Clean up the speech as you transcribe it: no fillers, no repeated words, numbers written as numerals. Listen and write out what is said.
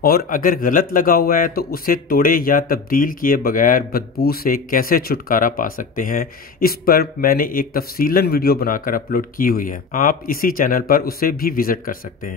और अगर गलत लगा हुआ है तो उसे तोड़े या तब्दील किए बगैर बदबू से कैसे छुटकारा पा सकते हैं, इस पर मैंने एक तफसीलन वीडियो बनाकर अपलोड की हुई है। आप इसी चैनल पर उसे भी विजिट कर सकते हैं।